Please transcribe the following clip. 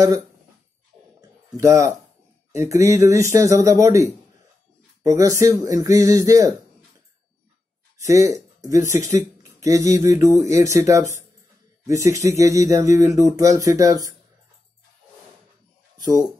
The increased resistance of the body, progressive increase is there. Say with 60 kg we do 8 sit-ups, with 60 kg then we will do 12 sit-ups. So